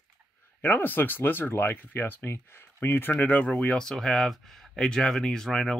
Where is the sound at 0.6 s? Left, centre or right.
Left.